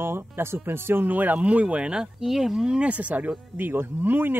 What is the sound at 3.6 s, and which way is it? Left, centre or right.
Speech, right.